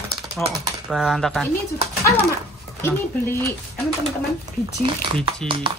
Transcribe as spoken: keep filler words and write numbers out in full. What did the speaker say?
Oh, oh, berantakan. Ini juga, alamak. Ini beli, emang teman-teman, biji. Biji.